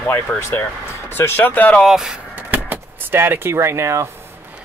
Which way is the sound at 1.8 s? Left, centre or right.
Centre.